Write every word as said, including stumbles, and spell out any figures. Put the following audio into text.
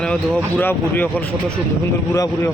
বুড়া বুড়ি অকল, কত সুন্দর সুন্দর বুড়া বুড়ি।